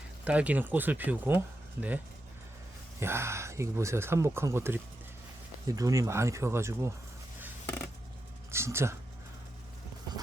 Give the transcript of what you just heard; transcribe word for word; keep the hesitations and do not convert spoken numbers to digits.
딸기는 꽃을 피우고, 네. 야, 이거 보세요. 삽목한 것들이 눈이 많이 펴가지고 진짜.